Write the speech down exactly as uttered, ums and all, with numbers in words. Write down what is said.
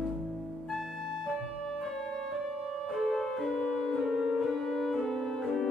(no speech)